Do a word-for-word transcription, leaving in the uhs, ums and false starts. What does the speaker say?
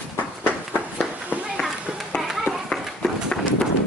정말 약속은 잘 가야.